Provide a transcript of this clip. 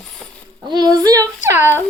Ama nasıl yapacağım?